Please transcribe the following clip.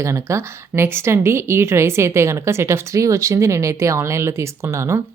గనక. నెక్స్ట్ అండి, ఈ ట్రేస్ అయితే గనక సెట్ ఆఫ్ 3 వచ్చింది. నేనైతే ఆన్లైన్లో తీసుకున్నాను.